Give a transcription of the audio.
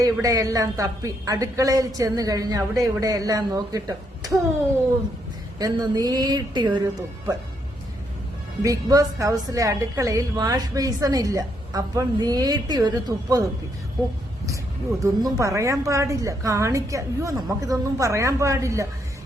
ഇവിടെയെല്ലാം തപ്പി അടുക്കളയിൽ ചെന്ന് കഴിഞ്ഞ് അവിടെ ഇവിടെയെല്ലാം നോക്കിയിട്ട് ഥൂ എന്ന് നീട്ടിയൊരു തുപ്പ്. ബിഗ് ബോസ് ഹൗസിലെ അടുക്കളയിൽ വാഷ് ബേസൺ ഇല്ല. അപ്പം നീട്ടി ഒരു തുപ്പ് തുപ്പി. ഓ, ഇതൊന്നും പറയാൻ പാടില്ല, കാണിക്ക, അയ്യോ നമുക്കിതൊന്നും പറയാൻ പാടില്ല.